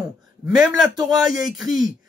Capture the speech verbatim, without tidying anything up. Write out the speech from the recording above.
Même la Torah, il y a écrit.